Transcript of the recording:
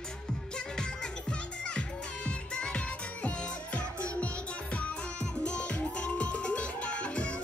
평범하게 살고 말고 내버려둘래. 어차피 내가 살아 내 인생 내 거니까.